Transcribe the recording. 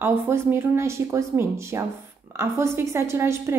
Au fost Miruna și Cosmin și a fost fix același preț.